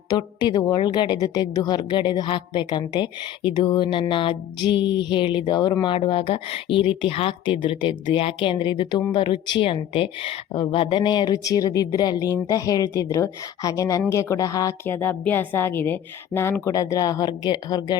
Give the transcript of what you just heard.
ತೊಟ್ಟಿದು ಒಳಗಡೆದು ತೆಗೆದು ಹೊರಗಡೆದು ಹಾಕಬೇಕಂತೆ. ಇದು ನನ್ನ ಅಜ್ಜಿ ಹೇಳಿದ್ದು, ಅವರು ಮಾಡುವಾಗ ಈ ರೀತಿ ಹಾಕ್ತಿದ್ರು ತೆಗೆದು. ಯಾಕೆ ಅಂದರೆ ಇದು ತುಂಬ ರುಚಿ ಅಂತೆ, ಬದನೆಯ ರುಚಿ ಇರೋದು ಇದರಲ್ಲಿ ಅಂತ ಹೇಳ್ತಿದ್ರು. ಹಾಗೆ ನನಗೆ ಕೂಡ ಹಾಕಿ ಅದು ಅಭ್ಯಾಸ ಆಗಿದೆ. ನಾನು ಕೂಡ ಅದರ ಹೊರಗಡೆ.